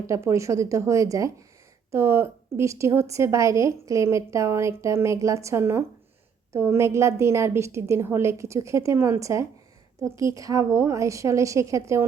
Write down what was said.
একটা পরিশোধিত হয়ে যায়। তো বৃষ্টি হচ্ছে বাইরে, ক্লাইমেটটা অনেকটা মেঘলাচ্ছন্ন। তো মেঘলার দিন আর বৃষ্টির দিন হলে কিছু খেতে মন চায়। তো কি খাবো আসলে সেক্ষেত্রে।